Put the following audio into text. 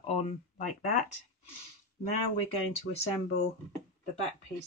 On like that. Now we're going to assemble the back piece.